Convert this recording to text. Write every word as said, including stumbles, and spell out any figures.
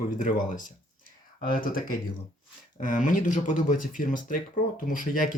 Повідривалися. Але то таке діло. Е, Мені дуже подобається фірма Strike Pro, тому що якість.